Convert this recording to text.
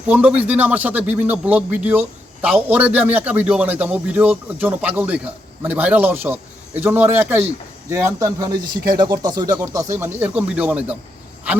15-20 দিন আমার সাথে বিভিন্ন ব্লগ ভিডিও, তাও ওরে দিয়ে আমি একা ভিডিও বানাইতাম। ও ভিডিওর জন্য পাগল দেখা, মানে ভাইরাল হওয়ার শখ, এই জন্য ওরে একাই যে হ্যান ত্যান ফ্যান, এই যে শিখা এটা করতেছে ওইটা করতেছে, মানে এরকম ভিডিও বানাইতাম। আমি।